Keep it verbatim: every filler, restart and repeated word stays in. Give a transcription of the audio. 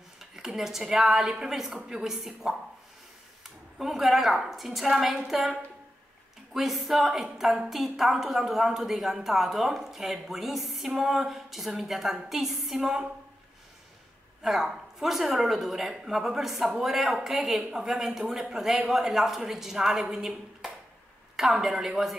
il Kinder Cereali, preferisco più questi qua. Comunque raga, sinceramente questo è tanti, tanto tanto tanto decantato, che è buonissimo, ci somiglia tantissimo. Raga, forse solo l'odore, ma proprio il sapore, ok, che ovviamente uno è proteico e l'altro è originale, quindi cambiano le cose.